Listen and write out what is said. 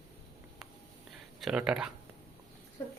চলো, টাটা। সত্যি।